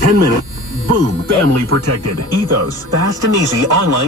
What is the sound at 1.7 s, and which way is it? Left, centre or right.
Speech, right.